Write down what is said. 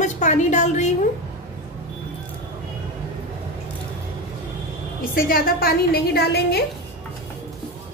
चम्मच पानी डाल रही हूँ, इससे ज़्यादा पानी नहीं डालेंगे।